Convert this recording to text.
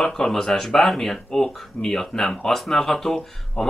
Alkalmazás bármilyen ok miatt nem használható, a